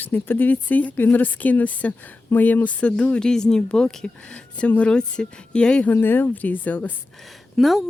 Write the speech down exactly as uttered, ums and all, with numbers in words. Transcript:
Подивіться, як він розкинувся в моєму саду в різні боки. В цьому році я його не обрізала. На.